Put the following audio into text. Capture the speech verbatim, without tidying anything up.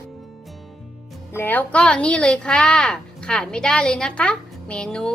แล้วก็นี่เลยค่ะ ขาดไม่ได้เลยนะคะ เมนู